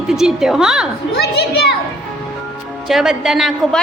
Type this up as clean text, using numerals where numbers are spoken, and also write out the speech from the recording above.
જીત્યો. હા, ચલો, બધાના આંખો.